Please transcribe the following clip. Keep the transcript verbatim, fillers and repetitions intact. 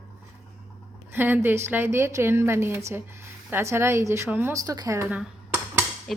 হ্যাঁ, দেশলাই দিয়ে ট্রেন বানিয়েছে। তাছাড়া এই যে সমস্ত খেলনা।